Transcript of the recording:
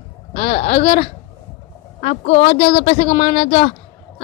अगर आपको और ज़्यादा पैसा कमाना है तो।